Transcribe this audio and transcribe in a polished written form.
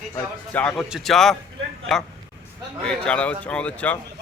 আর চা করছে চা, এই চাটা হচ্ছে আমাদের চা।